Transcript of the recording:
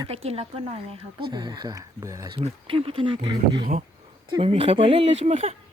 แต่กินแล้วก็นอนไงเขาก็ ใช่ เบื่อ ค่ะ เบื่อแล้วใช่ไหม เรื่องพัฒนาการ ไม่มีใครมาเล่นเลยใช่ไหมคะ?